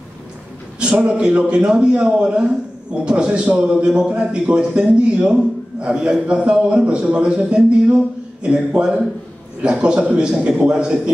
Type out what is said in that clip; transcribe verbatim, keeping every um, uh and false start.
Solo que lo que no había ahora, un proceso democrático extendido, había hasta ahora un proceso democrático extendido en el cual las cosas tuviesen que jugarse.